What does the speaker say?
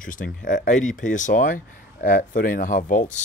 Interesting. At 80 PSI at 13.5 volts.